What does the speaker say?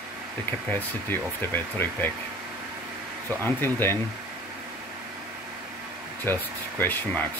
the capacity of the battery pack. So until then, just question marks.